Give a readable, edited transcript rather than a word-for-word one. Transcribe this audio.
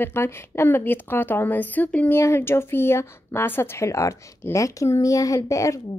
لما بيتقاطعوا منسوب المياه الجوفية مع سطح الأرض، لكن مياه البئر.